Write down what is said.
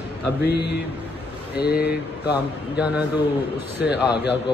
अभी एक काम जाना है तो उससे आगे आपको।